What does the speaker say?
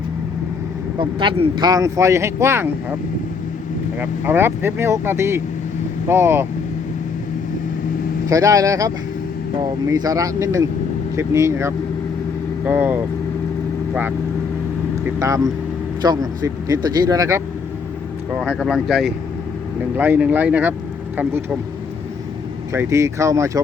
ต้องกั้นทางไฟให้กว้างครับ นะครับเอาละครับคลิปนี้ 6 นาที ก็ ใช้ได้แล้วครับ ก็มีสาระนิดนึงคลิปนี้นะครับ ก็ ฝาก ติดตามช่องสิทธิ์ฮิตาชิด้วยนะครับ ก็ให้กำลังใจ หนึ่งไลค์หนึ่งไลค์นะครับ ท่านผู้ชม ใครที่เข้ามาชม